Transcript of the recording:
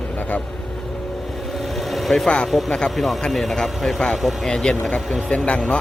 นะครับ ไฟฟ้าครบนะครับ พี่น้องคันนี้นะครับ ไฟฟ้าครบแอร์เย็นนะครับเครื่องเสียงดังเนาะ